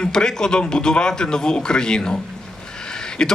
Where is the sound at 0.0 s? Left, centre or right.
Centre.